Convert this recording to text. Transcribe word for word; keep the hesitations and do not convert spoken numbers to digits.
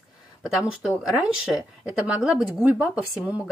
Потому что раньше это могла быть гульба по всему магазину.